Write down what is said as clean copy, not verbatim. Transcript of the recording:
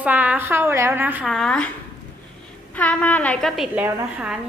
ฟาเข้าแล้วนะคะ ผ้าม่านอะไรก็ติดแล้วนะคะ